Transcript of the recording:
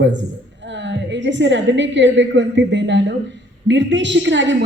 ಇದೆ. AJ sir, ಅದನ್ನೇ ಕೇಳಬೇಕು ಅಂತಿದ್ದೆ ನಾನು. ನಿರ್ದೇಶಕರಾಗಿ.